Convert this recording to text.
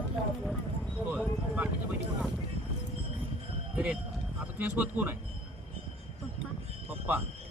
होय. बाकीच्या बहिणी कुठं आहेत? घरी आहेत का? आता तुझ्यासोबत कोण आहे? पप्पा. पप्पा.